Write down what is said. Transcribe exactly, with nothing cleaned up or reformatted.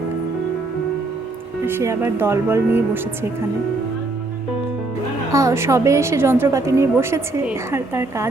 সে আবার দলবল নিয়ে বসেছে এখানে। সবে এসে যন্ত্রপাতি নিয়ে বসেছে আর তার কাজ।